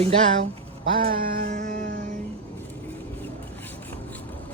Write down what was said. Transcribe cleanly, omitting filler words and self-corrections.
Down. Bye.